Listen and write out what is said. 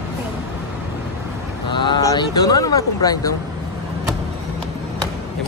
Ah, então nós não vai comprar então.